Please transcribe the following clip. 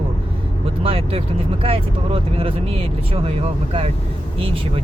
От має той, хто не вмикає ці повороти, він розуміє, для чого його вмикають інші водії.